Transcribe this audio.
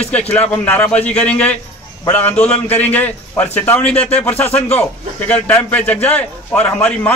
इसके खिलाफ हम नाराबाजी करेंगे, बड़ा आंदोलन करेंगे और चेतावनी देते हैं प्रशासन को कि अगर टाइम पे जग जाए और हमारी मांग।